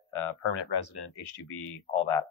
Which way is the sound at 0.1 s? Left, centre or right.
Left.